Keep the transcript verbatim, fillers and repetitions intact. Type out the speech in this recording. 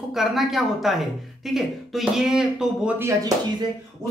करना क्या होता है, ठीक है। तो ये तो बहुत ही अजीब चीज है।